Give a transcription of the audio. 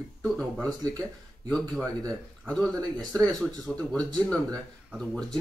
ಇಟ್ಟು ನಾವು ಬಳಸಲಿಕ್ಕೆ ಯೋಗ್ಯವಾಗಿದೆ. ಅದು ಅಲ್ಲದೆ ಹೆಸರೇ ಸೂಚಿಸುವಂತೆ ವರ್ಜಿನ್ ಅಂದರೆ ಅದು ವರ್ಜಿನ್.